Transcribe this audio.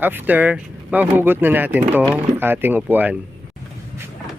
After, mahugot na natin tong ating upuan.